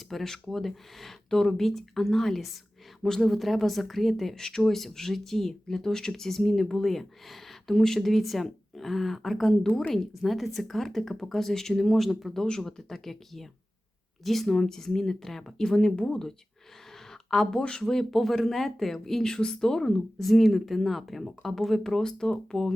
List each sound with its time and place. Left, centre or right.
0.1 s speech: centre
4.4 s speech: centre
12.4 s speech: centre
17.1 s a sound: centre
17.6 s speech: left
17.8 s speech: centre